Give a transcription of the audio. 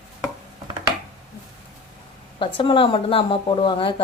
பச்சை மிளகா மட்டும்தான் அம்மா போடுவாங்க.